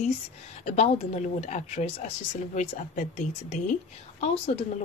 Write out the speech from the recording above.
About the Nollywood actress as she celebrates her birthday today. Also, the Nollywood.